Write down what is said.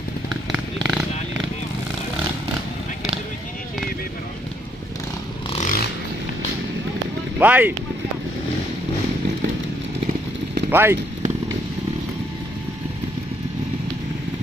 Anche se lui ti dice però. Vai! Vai!